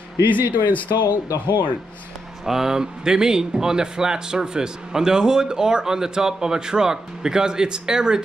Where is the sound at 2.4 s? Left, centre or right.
Centre.